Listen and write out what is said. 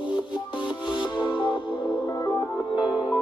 (no speech)